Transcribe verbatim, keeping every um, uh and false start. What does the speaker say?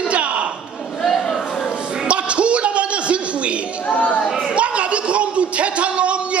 Intaba. Bathula abantu ezindlwini, kwangabikho mntu uthetha nomnye.